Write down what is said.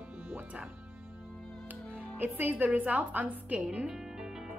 water. It says the results on skin.